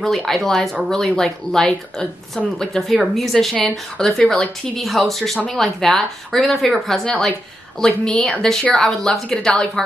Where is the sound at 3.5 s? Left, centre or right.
Centre.